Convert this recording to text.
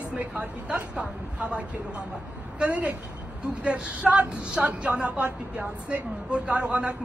մեկ հարկի տակ կանգ հավաքելու համար։ Կներեք, դուք դեռ շատ-շատ ճանապարհ պիտի անցնեք, որ կարողանաք։